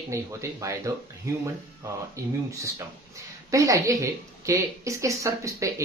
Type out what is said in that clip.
नहीं होते by the human immune system. पहला ये है कि इसके सरफेस पे।